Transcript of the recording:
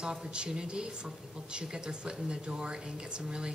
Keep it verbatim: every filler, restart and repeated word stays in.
Opportunity for people to get their foot in the door and get some really